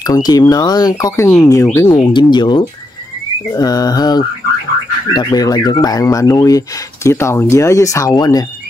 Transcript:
Con chim nó có nhiều cái nguồn dinh dưỡng hơn, đặc biệt là những bạn mà nuôi chỉ toàn dế với sâu anh em.